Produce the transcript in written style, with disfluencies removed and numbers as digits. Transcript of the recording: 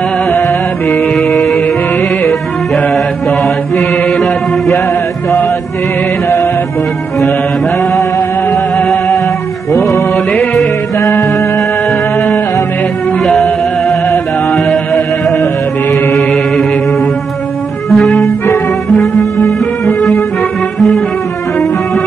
العبيد. يسوع زينة، يسوع زينة السماء، ولد مثل العبيد.